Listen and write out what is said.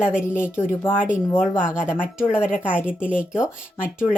മറ്റുള്ളവരിലേക്ക് ഒരുപാട് ഇൻവോൾവ് ആകാതെ, മറ്റുള്ളവരുടെ കാര്യത്തിലേക്കോ മറ്റുള്ള